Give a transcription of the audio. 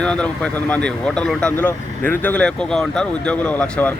839 మంది ఓటర్లు ఉంటారు. అందులో నిరుద్యోగులు ఎక్కువగా ఉంటారు, ఉద్యోగులు 1 లక్ష వరకు.